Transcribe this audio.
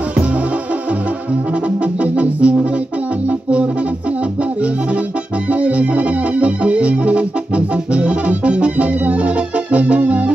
Y en el sur de California se aparece, plebes cargando cohetes, no se preocupe, plebada, que no va.